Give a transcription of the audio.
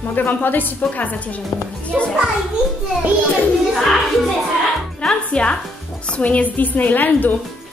Mogę wam podejść i pokazać, jeżeli nie widzicie. Tutaj widzę. Tak, widzicie? Francja słynie z Disneylandu.